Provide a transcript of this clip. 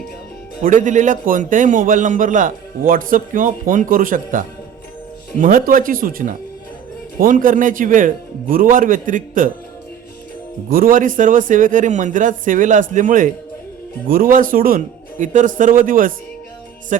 पुढे दिलेल्या कोणत्याही मोबाईल नंबरला व्हॉट्सअप किंवा फोन करू शकता. महत्त्वाची सूचना: फोन करण्याची वेळ गुरुवार व्यतिरिक्त. गुरुवारी सर्व सेवेकरी मंदिरात सेवेला असल्यामुळे गुरुवार सोडून इतर सर्व दिवस.